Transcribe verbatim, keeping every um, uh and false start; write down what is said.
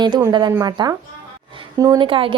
అనేది ఉండదన్నమాట. నూనె కాగే.